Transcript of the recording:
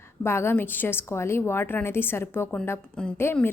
బాగా మిక్స్ చేసుకోవాలి. వాటర్ అనేది సరిపోకుండా ఉంటే మీరు